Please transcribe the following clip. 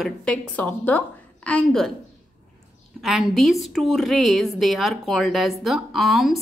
Vertex of the angle. And these two rays, they are called as the arms.